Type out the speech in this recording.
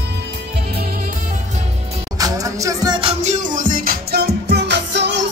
I just let the music come from my soul.